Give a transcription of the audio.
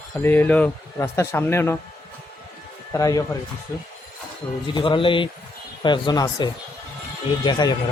খালি হইলো রাস্তার সামনে ন তারা ইয়ে করে কিছু। তো জিডি করার লাগি কয়েকজন আছে, এই দেখাই আপনারা।